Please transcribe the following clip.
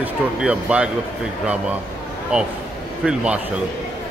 It's totally a biographic drama of Field Marshal.